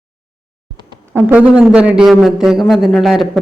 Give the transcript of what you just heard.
അപ്പോൾ ഇത് വെന്ത് റെഡിയാകുമ്പോഴത്തേക്കും അതിനുള്ള അരപ്പ്.